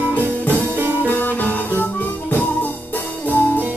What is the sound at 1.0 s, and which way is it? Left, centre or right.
Music, left.